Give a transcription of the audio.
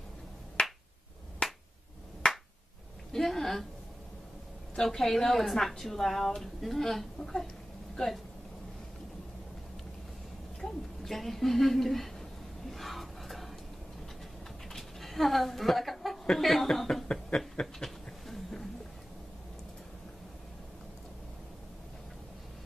Yeah. It's okay though, it's not too loud. No. Okay, good. Good. Okay. Oh my God. Oh my God.